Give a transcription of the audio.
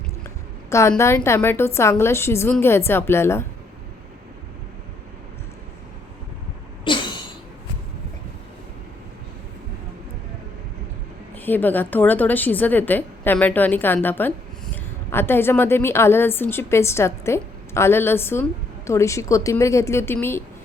कांदा आणि टोमॅटो चांगला शिजवून घ्यायचं आपल्याला. हे बघा, थोडं थोडं शिजत येते टोमॅटो आणि कांदा पण. आता ह्याच्यामध्ये मी आलं लसूणची पेस्ट टाकते. आलं लसूण, थोडीशी कोथिंबीर घेतली होती मी.